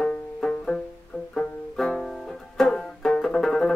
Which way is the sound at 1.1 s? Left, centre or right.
Left.